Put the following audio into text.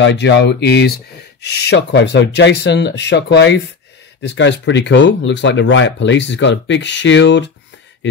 Joe is Shockwave. So Jason Shockwave, this guy's pretty cool. Looks like the Riot Police. He's got a big shield.